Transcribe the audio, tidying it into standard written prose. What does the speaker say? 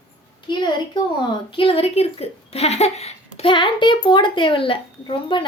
கீழே வரைக்கும் இருக்குது. பேண்ட்டே போட தேவையில்ல. ரொம்ப.